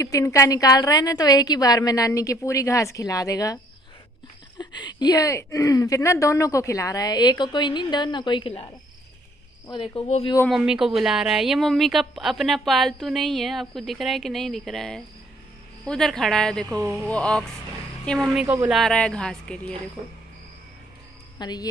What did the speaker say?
तिनका निकाल रहा है ना तो एक ही बार में नानी की पूरी घास खिला देगा। ये फिर ना दोनों को खिला रहा है, एक को ही नहीं दोनों को ही खिला रहा है। वो देखो वो भी वो मम्मी को बुला रहा है। ये मम्मी का अपना पालतू नहीं है, आपको दिख रहा है कि नहीं दिख रहा है? उधर खड़ा है देखो वो ऑक्स, ये मम्मी को बुला रहा है घास के लिए देखो। और ये।